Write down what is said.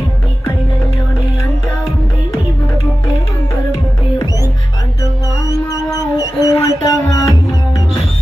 మీ కళ్ళల్లోనే అంతా ఉంది, మీ మగ బుద్ధి వంకర బుద్ధి. ఊ అంటావా అమ్మావా, ఊ అంటావా అమ్మావా.